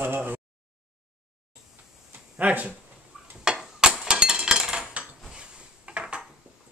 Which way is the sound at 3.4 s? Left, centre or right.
Centre.